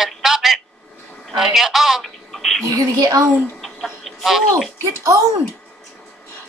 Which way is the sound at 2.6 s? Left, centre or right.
Right.